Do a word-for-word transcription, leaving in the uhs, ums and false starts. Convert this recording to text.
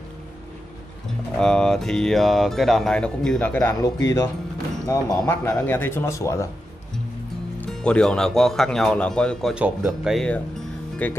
Ờ, thì uh, cái đàn này nó cũng như là cái đàn Loki thôi, nó mở mắt là đã nghe thấy chúng nó sủa rồi. Có điều là có khác nhau là có có chộp được cái cái.